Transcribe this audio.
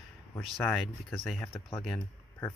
which side, because they have to plug in perfectly.